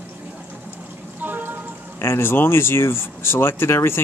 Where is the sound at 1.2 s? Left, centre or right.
Right.